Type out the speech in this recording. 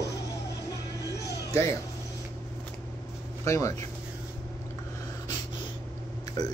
Damn. Pretty much.